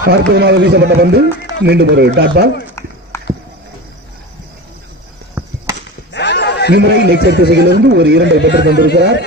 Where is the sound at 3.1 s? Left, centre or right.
Centre.